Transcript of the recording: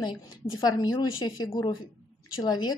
Деформирующая фигуру человека.